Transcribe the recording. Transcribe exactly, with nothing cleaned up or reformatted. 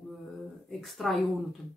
Extra የሆኑትን።